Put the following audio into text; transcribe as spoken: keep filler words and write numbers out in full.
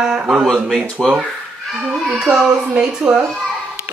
What it was, May twelfth? Mm-hmm. We closed May twelfth.